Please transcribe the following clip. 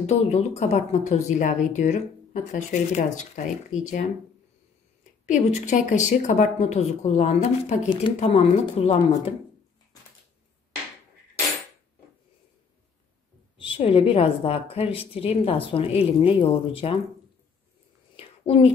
Dolu dolu kabartma tozu ilave ediyorum. Hatta şöyle birazcık daha ekleyeceğim. 1,5 çay kaşığı kabartma tozu kullandım. Paketin tamamını kullanmadım. Şöyle biraz daha karıştırayım. Daha sonra elimle yoğuracağım. Un